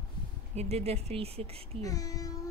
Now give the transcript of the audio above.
You did the 360.